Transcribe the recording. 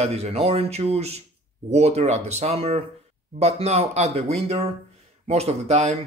That is an orange juice, water at the summer, but now at the winter, most of the time.